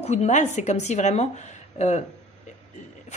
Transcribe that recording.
De mal. C'est comme si vraiment.